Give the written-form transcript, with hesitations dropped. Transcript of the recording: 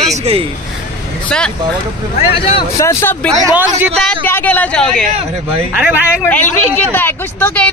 गई। सर, सब big boss जीता है, क्या कहना चाहोगे? अरे भाई, अरे भाई, एक मिनट। एलवी जीता है, कुछ तो कह।